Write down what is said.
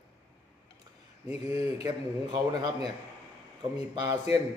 นี่คือแคบหมูของเขานะครับเนี่ย ก็มีปลาเส้น